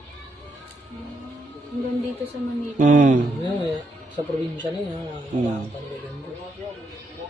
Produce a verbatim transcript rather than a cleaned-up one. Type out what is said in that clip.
Hanggang dito sa Manila. Hmm. Yun, eh, sa probinsya na yun, Mm. mm. Panililinggo.